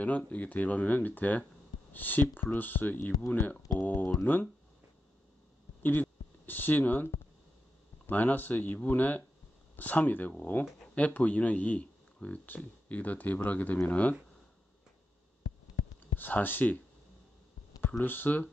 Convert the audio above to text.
여기 대입하면 밑에 c 플러스 2분의 5는 1이, c는 마이너스 2분의 3이 되고 f2는 2, 그렇지. 여기다 대입을 하게 되면은 4c 플러스.